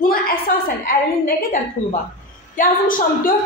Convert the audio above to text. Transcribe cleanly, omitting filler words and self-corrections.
Buna əsasən əlinin nə qədər pulu var? Yazmışam 4.